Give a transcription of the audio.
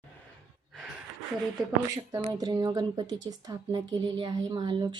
तर इथे पाहू शकता मैत्रिणी, गणपतीची स्थापना केलेली आहे. महालक्ष्मी.